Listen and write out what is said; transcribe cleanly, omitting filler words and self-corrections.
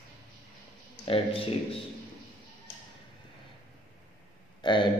86 8।